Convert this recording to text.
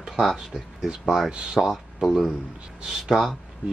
Plastic is by Soft Balloons. Stop.